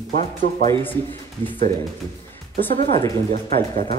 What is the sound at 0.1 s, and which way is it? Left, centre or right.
Speech, right.